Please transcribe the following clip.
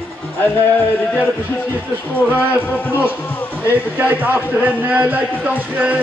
En de derde positie is dus voor Van Os. Even kijken achterin, lijkt de kans.